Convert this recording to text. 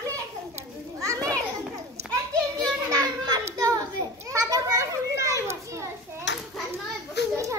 তিনজন মারতে হবে।